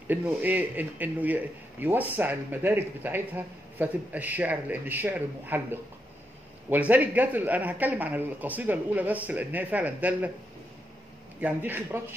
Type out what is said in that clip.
انه إيه، انه يوسع المدارك بتاعتها فتبقى الشعر، لأن الشعر محلق. ولذلك جت أنا هتكلم عن القصيدة الأولى بس لأنها فعلا داله، يعني دي خبرات.